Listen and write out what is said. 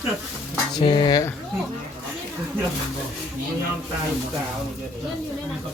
แชร์ ยอมตายสาวนี่เดี๋ยว